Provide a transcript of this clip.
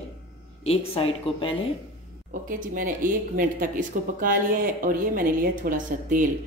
एक साइड को पहले। ओके जी, मैंने 1 मिनट तक इसको पका लिया है और ये मैंने लिया है थोड़ा सा तेल।